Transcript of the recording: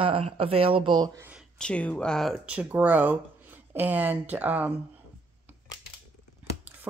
available to grow. And for